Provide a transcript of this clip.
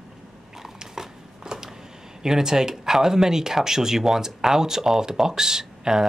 You're going to take however many capsules you want out of the box.